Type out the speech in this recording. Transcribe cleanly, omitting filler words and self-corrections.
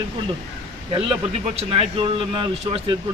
ತೆಗೆದುಕೊಂಡು, ಎಲ್ಲ ಪ್ರತಿಪಕ್ಷ ನಾಯಕರುಗಳನ್ನ ವಿಶ್ವಾಸ ತೆಗೆದುಕೊಂಡು.